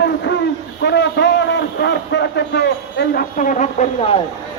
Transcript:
বলছি, কোন দল আর সার্ভ করার জন্য এই রাষ্ট্র গঠন করি নাই।